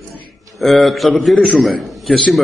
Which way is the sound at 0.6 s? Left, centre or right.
Centre.